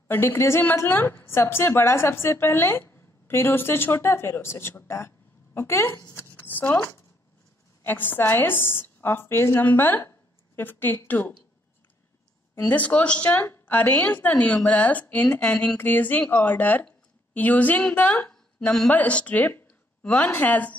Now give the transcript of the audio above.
और डिक्रीजिंग मतलब सबसे बड़ा सबसे पहले, फिर उससे छोटा, फिर उससे छोटा। Okay, so exercise of page number 52. In this question, arrange the numerals in an increasing order using the number strip. One has